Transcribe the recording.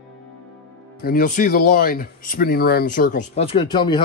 And you'll see the line spinning around in circles. That's going to tell me how